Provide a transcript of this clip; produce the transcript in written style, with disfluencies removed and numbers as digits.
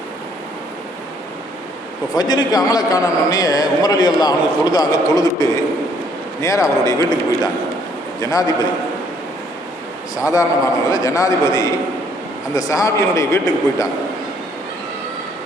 இப்போ ஃபஜ்ருக்கு ஆளை காணோன்னே உமர் அலி அல்லாஹ் அவங்க தொழுதாங்க. தொழுதுட்டு நேராக அவருடைய வீட்டுக்கு போயிட்டாங்க. ஜனாதிபதி, சாதாரணமானவர்கள், ஜனாதிபதி அந்த சஹாபியனுடைய வீட்டுக்கு போயிட்டாங்க.